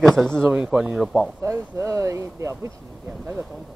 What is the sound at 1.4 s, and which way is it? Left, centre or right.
Speech, right.